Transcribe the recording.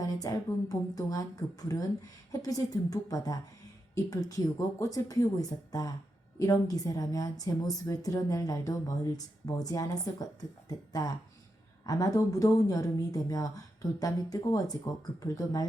짧은 봄 동안 그 풀은 햇빛을 듬뿍 받아 잎을 키우고 꽃을 피우고 있었다. 이런 기세라면 제 모습을 드러낼 날도 머지 않았을 것 같았다. 아마도 무더운 여름이 되며 돌담이 뜨거워지고 그 풀도